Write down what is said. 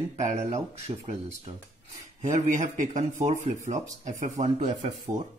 Parallel out shift register. Here we have taken 4 flip-flops FF1 to FF4.